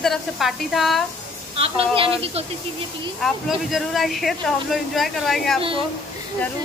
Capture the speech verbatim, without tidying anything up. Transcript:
तरफ से पार्टी था। आप लोग भी आने की कोशिश कीजिए प्लीज। आप लोग भी जरूर आइए, तो हम लोग एंजॉय करवाएंगे आपको जरूर।